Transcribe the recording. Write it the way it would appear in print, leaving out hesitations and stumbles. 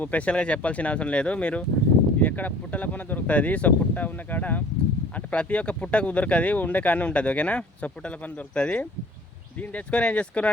స్పెషల్గా చెప్పాల్సిన అవసరం లేదు. మీరు ఇది ఎక్కడ పుట్టల పన దొరుకుతుంది. సో పుట్ట ఉన్న కాడ అంటే ప్రతి ఒక్క పుట్టకు దొరకది, ఉండే కానీ ఉంటుంది. ఓకేనా? సో పుట్టల పని దొరుకుతుంది. దీన్ని తెచ్చుకొని ఏం చేసుకున్నారు?